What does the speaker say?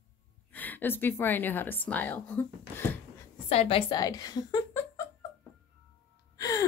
It was before I knew how to smile. Side by side.